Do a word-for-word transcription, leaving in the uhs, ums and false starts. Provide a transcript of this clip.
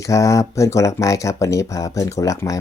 ครับเพื่อนคนรักไม้ครับวันนี้พาเพื่อนคนรักไม้